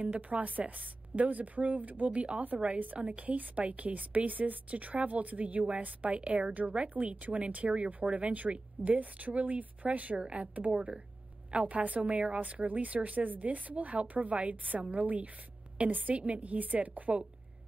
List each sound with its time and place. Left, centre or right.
0.0 s a woman's voice: right
7.7 s speech: right
8.1 s a woman's voice: right
10.1 s speech: right
10.4 s a woman's voice: right
15.8 s a woman's voice: right